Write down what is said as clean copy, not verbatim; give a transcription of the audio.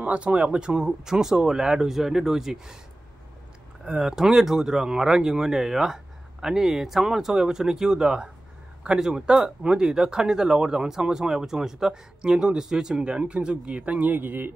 མ་ཚོང་ཡག་པོ་བྱུང་སོང་ལབ་འགྲོ་ཅིག་འདི་འགྲོ་ཅིག་མཐོང་ཡས་འགྲོ་འདུག་ར། ང་རང་གི་ངོས་ནས་ཡ། ཨ་ནི་ཚང་མ་ལ་ཚོང་ཡག་པོ་བྱུང་ན་སྐྱིད་པོ་ད། ཁ་ནས་བྱུང་ད་འོན་ཏེ་ད་ཁ་ནས་ད་ལབ་པ་རེད། ད་ཚང་མ་ཚོང་ཡག་པོ་བྱུང་བ་ཞུ། ད་བརྙན་ཐུང་འདི་བཟོས་ཕྱིན་ཏེ་ཨ་ནི་ཁྱོད་ཚོ་གིས་ད་ངེད་ཀྱི་